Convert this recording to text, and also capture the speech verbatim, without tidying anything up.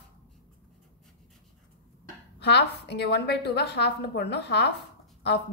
Half, இங்கே one by டூவை ஹாஃப்னு போடணும். Half of.